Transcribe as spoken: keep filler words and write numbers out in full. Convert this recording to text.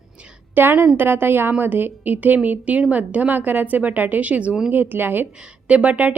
त्यानंतर आता यामध्ये इथे मी तीन मध्यम आकाराचे बटाटे शिजवून घेतले आहेत. ते बटाटे.